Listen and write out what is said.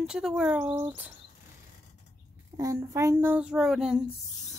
Into the world and find those rodents.